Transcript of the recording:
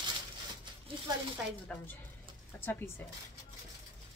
इस वाले में साइज बता मुझे, अच्छा पीस है।